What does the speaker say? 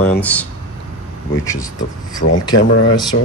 Lens, which is the front camera ISO.